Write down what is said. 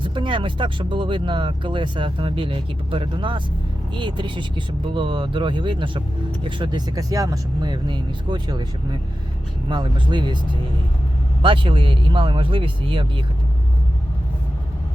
Зупиняємось так, щоб було видно колеса автомобіля, які попереду нас, і трішечки, щоб було дороги видно, щоб якщо десь якась яма, щоб ми в неї не скочили, щоб ми мали можливість і бачили і мали можливість її об'їхати.